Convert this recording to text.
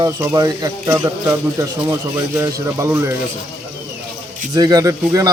সবাই 1টা 1:30 2টার সময় সবাই যায়, সেটা বালু লেগে গেছে। যে ঘাটে টোকেন।